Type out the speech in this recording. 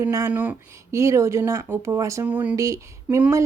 ఈ రోజున ఉపవాసం ఉండి మిమ్మల్ని.